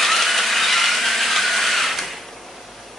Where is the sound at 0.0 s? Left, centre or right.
Centre.